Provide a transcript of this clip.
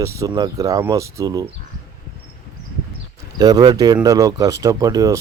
చేస్తున్న గ్రామస్తులు ఎర్రటి ఎండలో కష్టపడి.